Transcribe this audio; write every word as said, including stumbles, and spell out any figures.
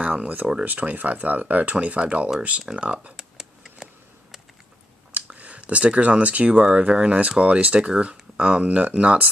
With orders twenty-five dollars and up. The stickers on this cube are a very nice quality sticker, um, no, not